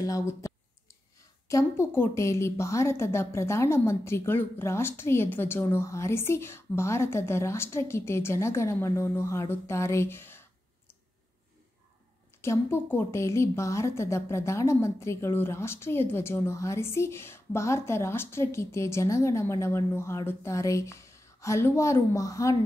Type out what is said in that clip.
ಕೆಂಪುಕೋಟೆಯಲ್ಲಿ ಭಾರತದ ಪ್ರಧಾನಮಂತ್ರಿಗಳು ರಾಷ್ಟ್ರೀಯ ಧ್ವಜವನ್ನು ಹಾರಿಸಿ ಭಾರತದ ರಾಷ್ಟ್ರಗೀತೆ ಜನಗಣಮನವನ್ನು ಹಾಡುತ್ತಾರೆ. ಕೆಂಪುಕೋಟೆಯಲ್ಲಿ ಭಾರತದ ಪ್ರಧಾನಮಂತ್ರಿಗಳು ರಾಷ್ಟ್ರೀಯ ಧ್ವಜವನ್ನು ಹಾರಿಸಿ ಭಾರತ ರಾಷ್ಟ್ರಗೀತೆ ಜನಗಣಮನವನ್ನು ಹಾಡುತ್ತಾರೆ. ಹಲವಾರು ಮಹಾನ್.